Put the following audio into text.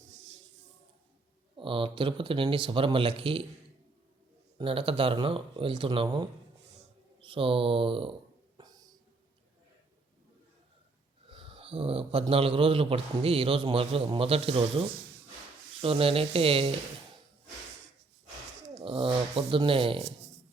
తిరుపతి నుండి శబరిమలకి నడకదారున వెళ్తున్నాము. సో 14 రోజులు పడుతుంది. ఈరోజు మొదటి రోజు. సో నేనైతే పొద్దున్నే.